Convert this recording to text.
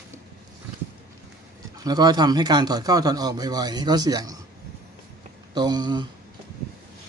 แล้วก็ทำให้การถอดเข้าถอดออกบ่อยๆนี่ก็เสี่ยง ตรง